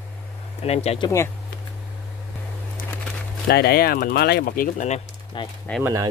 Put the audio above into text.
Anh em chờ chút nha. Đây để mình mới lấy cái bọc dây rút này anh em. Đây để mình.